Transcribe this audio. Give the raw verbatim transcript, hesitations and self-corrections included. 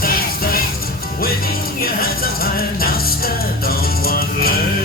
Stand, stand, waving your hands up high, now stand on one leg.